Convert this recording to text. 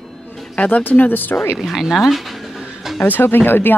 I'd love to know the story behind that. I was hoping it would be on.